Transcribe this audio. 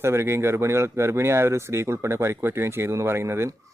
വരികയും ഗർഭിണിയായ ഒരു സ്ത്രീക്കുൾപ്പെടെ പരിക്ക് പറ്റുകയും ചെയ്തു എന്ന് പറയുന്നത്.